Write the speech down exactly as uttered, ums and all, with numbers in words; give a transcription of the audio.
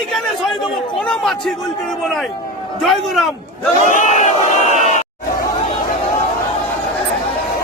এখানে শহীদ হবো, কোনো মাছি গুলতে দেবো নাই। জয় গুরাম।